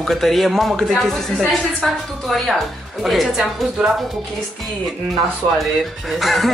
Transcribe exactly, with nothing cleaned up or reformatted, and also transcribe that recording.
Bucătărie, mamă, câte chestii sunt aici. Stai să-ți fac tutorial. Uite, okay. Aici ți-am pus dulapul cu chestii nasoale.